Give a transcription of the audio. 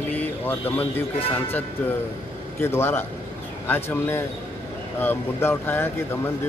और दमन दीव के सांसद के द्वारा आज हमने मुद्दा उठाया कि दमन दीव।